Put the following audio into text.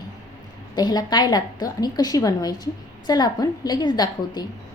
तर ह्याला काय लागतं आणि कशी बनवायची, चला आपण लगेच दाखवते.